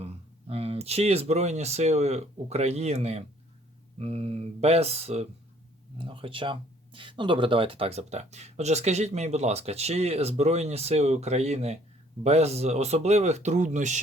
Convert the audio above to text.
Чи Збройні сили України без. Ну, хоча. Ну, добре, давайте так запитаю. Отже, скажіть мені, будь ласка, чи Збройні сили України без особливих труднощів